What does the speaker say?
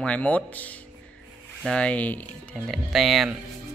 21. Đây, ten ten ten.